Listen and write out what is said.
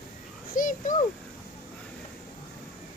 Situ.